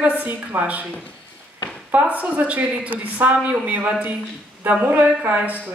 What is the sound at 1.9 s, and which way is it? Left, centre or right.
A woman's voice, right.